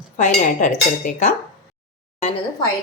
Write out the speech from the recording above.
ഫൈനായിട്ട് അരച്ചെടുത്തേക്കാം. ഞാനത് ഫൈൻ.